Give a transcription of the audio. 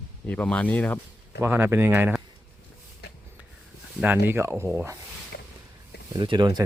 มีประมาณนี้นะครับ ว่าข้างในเป็นยังไงนะครับ ด้านนี้ก็โอ้โห ไม่รู้จะโดน